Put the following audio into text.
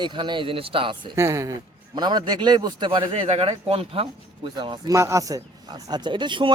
এখানে এই জিনিসটা আছে। হ্যাঁ হ্যাঁ হ্যাঁ মানে আমরা দেখলেই বুঝতে পারি যে এই জায়গাটায় কনফার্ম কুইচা মাছ আছে। আচ্ছা, এটা সময়।